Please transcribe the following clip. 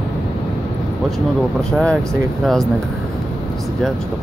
Очень много попрошаек всяких разных. Сидят, что-то.